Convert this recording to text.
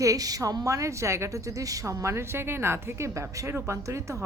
সেই সম্মানের জায়গাটা যদি সম্মানের জায়গায় না থেকে ব্যবসায় রূপান্তরিত হয়।